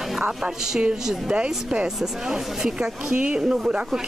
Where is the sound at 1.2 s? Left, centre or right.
Right.